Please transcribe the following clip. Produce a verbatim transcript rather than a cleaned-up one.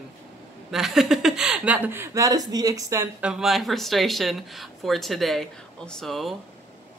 That, that, that is the extent of my frustration for today. Also,